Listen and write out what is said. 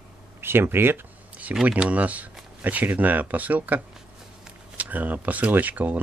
Всем привет! Сегодня у нас очередная посылка. Посылочка у